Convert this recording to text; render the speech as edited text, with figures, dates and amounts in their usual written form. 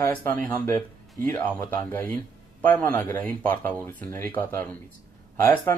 Հայաստանի հանդեպ իր անվտանգային պայմանագրային պարտավորությունների կատարումից։ Հայաստանի